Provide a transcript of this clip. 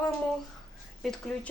Підключаємо.